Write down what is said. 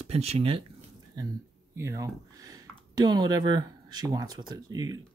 Pinching it and, you know, doing whatever she wants with it.